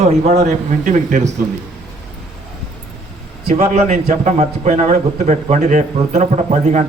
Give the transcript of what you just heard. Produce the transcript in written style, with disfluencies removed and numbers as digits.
ఇవాళ రేపు వింటే మీకు తెలుస్తుంది. చివరిలో నేను చెప్పడం మర్చిపోయినా కూడా గుర్తుపెట్టుకోండి, రేపు ప్రొద్దున పూట 10 గంటల.